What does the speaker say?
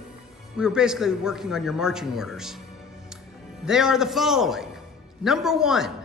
We were basically working on your marching orders. They are the following. Number one,